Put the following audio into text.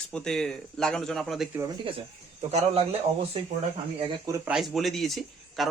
এক্সপোতে লাগানোর জন্য আপনারা দেখতে পাবেন, ঠিক আছে। তো কারো লাগলে অবশ্যই প্রোডাক্ট আমি এক এক করে প্রাইস বলে দিয়েছি। কারো।